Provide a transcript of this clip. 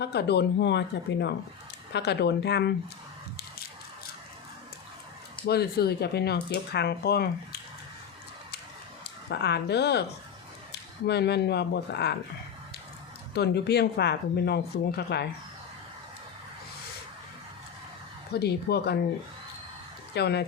ผักกระโดนห่อจ้ะพี่น้องผักกระโดนทำ บ่ได้ซื้อจ้ะพี่น้องเก็บข้างกล้อง สะอาดเด้อ มันว่าบ่สะอาด ต้นอยู่เพียงฝ่าผมพี่น้องสูงคักหลาย พอดีพวกกัน เจ้าหน้า